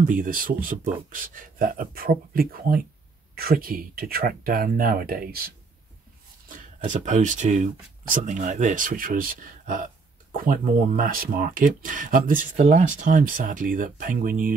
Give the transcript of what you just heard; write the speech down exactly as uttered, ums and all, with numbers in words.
Be the sorts of books that are probably quite tricky to track down nowadays, as opposed to something like this, which was uh, quite more mass market. Um, this is the last time, sadly, that Penguin used